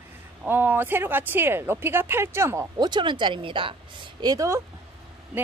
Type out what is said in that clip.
세로가 7, 높이가 8.5, 5,000원짜리입니다. 얘도 네.